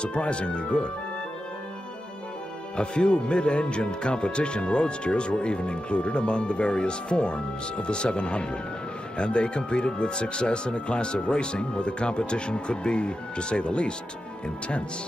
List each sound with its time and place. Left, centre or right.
0.0 s speech: left
2.7 s speech: left